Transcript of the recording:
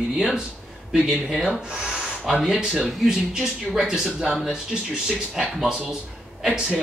Mediums. Big inhale. On the exhale, using just your rectus abdominis, just your six-pack muscles. Exhale.